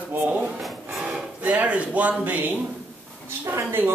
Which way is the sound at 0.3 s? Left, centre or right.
Centre.